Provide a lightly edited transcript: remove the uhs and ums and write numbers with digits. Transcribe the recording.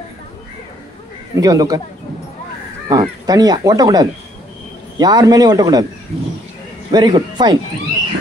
இங்கே வந்து உட்கார். தனியாக ஒட்டக்கூடாது, யார் மேலேயும் ஒட்டக்கூடாது. Very good, fine.